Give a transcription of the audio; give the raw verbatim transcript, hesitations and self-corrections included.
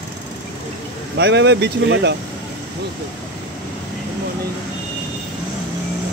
भाई भाई भाई बीच में मत आओ।